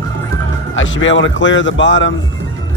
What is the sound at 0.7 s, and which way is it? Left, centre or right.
Speech, left.